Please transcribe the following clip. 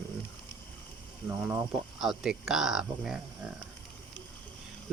น้องๆพวกอัลเตก้าพวกเนี้ย